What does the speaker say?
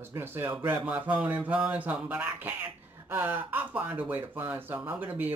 Was gonna say I'll grab my phone and find something, but I can't. I'll find a way to find something. I'm gonna be